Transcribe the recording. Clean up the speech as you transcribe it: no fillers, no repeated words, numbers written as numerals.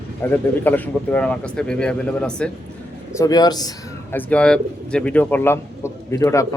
এদের baby collection করতে পারেন আমার কাছ থেকে, বেবি অ্যাভেলেবেল আছে। সো ভিউয়ার্স, আজকে যে ভিডিও করলাম, ভিডিওটা আপনার।